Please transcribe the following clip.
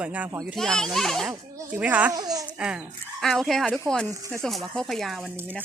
วยงามของอยุธยาของเราอยู่แล้ว จริงไหมคะ โอเคค่ะทุกคนในส่วนของวัดโคกพญาวันนี้นะคะ